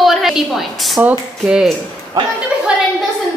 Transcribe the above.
480 points. Okay. Going to be horrendous in